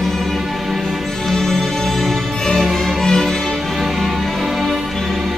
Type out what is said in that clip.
(no speech)